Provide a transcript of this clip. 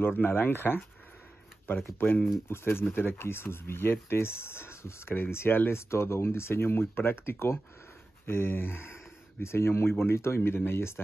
Naranja, para que puedan ustedes meter aquí sus billetes, sus credenciales, todo. Un diseño muy práctico, diseño muy bonito. Y miren, ahí está.